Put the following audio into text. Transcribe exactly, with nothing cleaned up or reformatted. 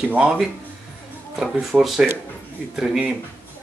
Nuovi, tra cui forse i trenini.